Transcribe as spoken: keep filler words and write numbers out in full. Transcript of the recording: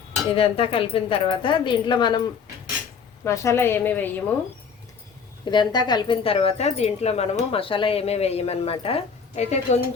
ఇదంతా కలిపిన తర్వాత దీంట్లో మనం మసాలా ఏమీ వేయము. ఇదంతా కలిపిన తర్వాత దీంట్లో మనము మసాలా ఏమీ వేయమన్నమాట. అయితే కొంచెం.